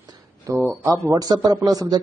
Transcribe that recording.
तो आप व्हाट्सएप पर अपना सब्जेक्ट।